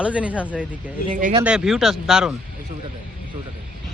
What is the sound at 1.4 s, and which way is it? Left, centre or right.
Speech, centre.